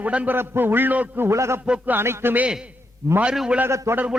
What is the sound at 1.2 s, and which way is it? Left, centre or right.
A man's voice, right.